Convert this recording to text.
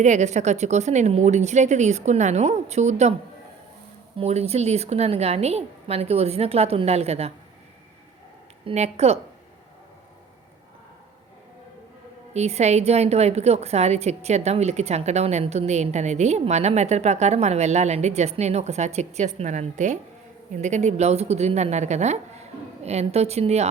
Extra ఖర్చు కోసం నేను 3 ఇంచులు అయితే తీసుకున్నాను. చూద్దాం, 3 ఇంచులు తీసుకున్నాను కానీ మనకి ఒరిజినల్ క్లాత్ ఉండాలి కదా. నెక్ ఈ సైడ్ జాయింట్ వైపుకి ఒకసారి చెక్ చేద్దాం, వీళ్ళకి చంక డౌన్ ఎంత ఉంది ఏంటనేది. మన మెథడ్ ప్రకారం మనం వెళ్ళాలండి. జస్ట్ నేను ఒకసారి చెక్ చేస్తున్నాను అంతే, ఎందుకంటే ఈ బ్లౌజ్ కుదిరింది అన్నారు కదా. ఎంత వచ్చింది?